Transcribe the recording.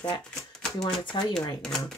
that we want to tell you right now.